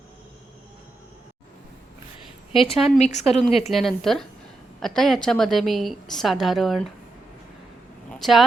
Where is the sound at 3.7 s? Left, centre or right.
Centre.